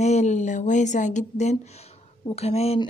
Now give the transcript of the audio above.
واسع جدا، وكمان.